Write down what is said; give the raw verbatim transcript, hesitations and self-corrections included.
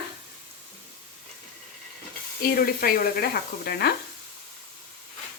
ಈರುಳ್ಳಿ ಫ್ರೈ ಒಳಗಡೆ ಹಾಕ್ಕೊಬಿಡೋಣ.